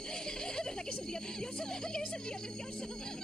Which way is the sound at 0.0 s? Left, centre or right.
Left.